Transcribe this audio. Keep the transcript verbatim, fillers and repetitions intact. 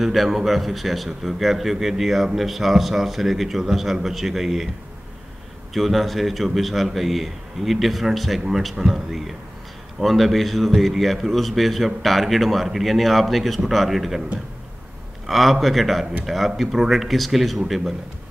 Demographics कह सकते हो। कहते हो कि जी आपने सात साल से लेकर चौदह साल बच्चे का ये, चौदह से चौबीस साल का ये ये डिफरेंट सेगमेंट्स बना दी है on the basis of area। फिर उस बेस पे आप टारगेट मार्केट, यानी आपने किसको टारगेट करना है, आपका क्या टारगेट है, आपकी प्रोडक्ट किसके लिए सूटेबल है।